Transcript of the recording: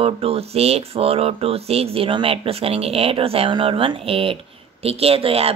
2 6 4 और 2 6 0 में 8 प्लस करेंगे 8 और 7 और 1 8। ठीक है, तो ये।